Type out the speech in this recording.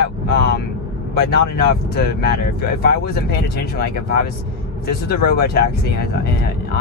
But not enough to matter. If I wasn't paying attention, like if this was a robotaxi and